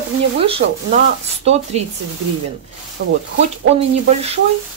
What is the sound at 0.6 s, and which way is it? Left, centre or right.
Speech, right.